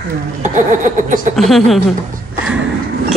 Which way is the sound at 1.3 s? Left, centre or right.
Centre.